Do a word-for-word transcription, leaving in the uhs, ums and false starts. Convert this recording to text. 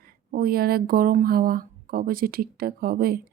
ওই আর এক গরম হাওয়া, কবে যে ঠিকঠাক হবে।